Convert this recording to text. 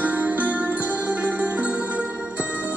(no speech)